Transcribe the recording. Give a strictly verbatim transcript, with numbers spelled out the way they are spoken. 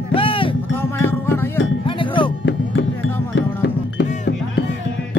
Hey!